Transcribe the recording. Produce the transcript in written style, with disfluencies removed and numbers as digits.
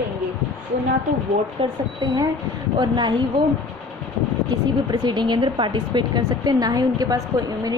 वो ना तो वोट कर सकते हैं और ना ही वो किसी भी प्रोसीडिंग के अंदर पार्टिसिपेट कर सकते हैं, ना ही उनके पास कोई इम्यूनिटी।